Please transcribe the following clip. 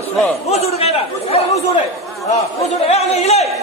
லூசு விடு கையில. லூசு விடு. லூசு விடு. ஏய், அங்க இழு.